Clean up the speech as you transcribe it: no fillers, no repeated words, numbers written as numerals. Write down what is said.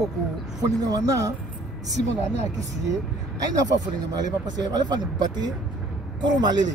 Ko Foniŋama na Simon la ne y'a kisi ye, a ye nafa Foniŋama le ma, parce que ale fana bate koro ma le.